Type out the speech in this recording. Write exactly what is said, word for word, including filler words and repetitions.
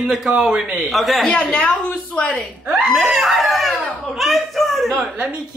In the car with me. Okay. Yeah, now who's sweating? Me, I am! I'm sweating! No, let me keep.